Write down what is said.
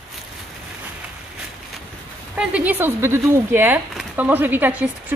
Pędy nie są zbyt długie, to może widać jest przy